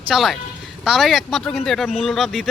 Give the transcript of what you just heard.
চালায় তারাই একমাত্র কিন্তু এটার মূল্যটা দিতে।